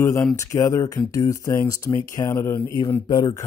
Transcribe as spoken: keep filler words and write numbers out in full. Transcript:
Two of them together can do things to make Canada an even better country.